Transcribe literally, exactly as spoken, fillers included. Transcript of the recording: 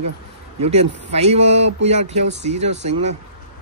有点肥哦，不要挑食就行了。